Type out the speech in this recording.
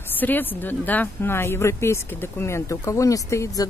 Средств, да, на европейские документы. У кого не стоит за